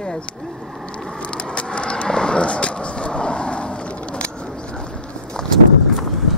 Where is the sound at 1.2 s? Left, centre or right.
Left.